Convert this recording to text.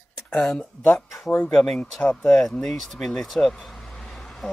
That programming tab there needs to be lit up.